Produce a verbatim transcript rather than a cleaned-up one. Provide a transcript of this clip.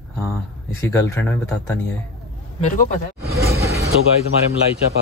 हाँ, इसकी गर्लफ्रेंड में बताता नहीं है। मेरे को पता है। तो गाइस हमारे मलाई चाप।